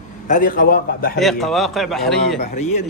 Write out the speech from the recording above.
هذه قواقع بحرية. إيه، قواقع بحرية. قواقع بحرية.